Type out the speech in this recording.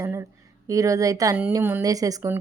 ఈరోజు అయితే అన్నీ ముందేసేసుకుని.